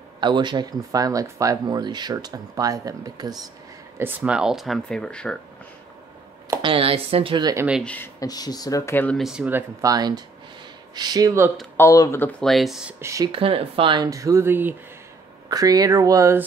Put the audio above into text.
I wish I can find like 5 more of these shirts and buy them because it's my all-time favorite shirt. And I sent her the image, and she said, okay, let me see what I can find. She looked all over the place. She couldn't find who the creator was.